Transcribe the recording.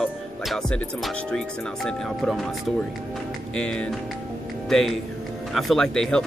Like I'll send it to my streaks and I'll put it on my story. And I feel like they help.